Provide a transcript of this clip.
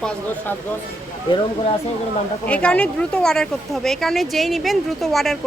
5 গজ 7 গজ এরকম করে আছে, এই জন্য দামটা কমে দেওয়া এই কারণে হলো। দ্রুত অর্ডার করতে হবে, এই কারণে যেই নেবেন দ্রুত অর্ডার।